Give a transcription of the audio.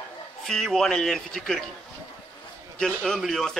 Fii woo nañ leen fi ci kër gi, jël 1 million.